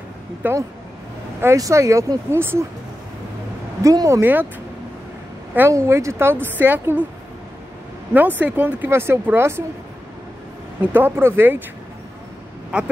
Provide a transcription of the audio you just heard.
Então, é isso aí, é o concurso do momento, é o edital do século. Não sei quando que vai ser o próximo, então aproveite.